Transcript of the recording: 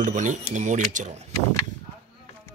பண்ணி இந்த மூடி வச்சிடறோம்.